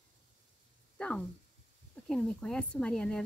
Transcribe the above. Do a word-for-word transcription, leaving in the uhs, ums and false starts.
Então, pra quem não me conhece, sou Maria Neves.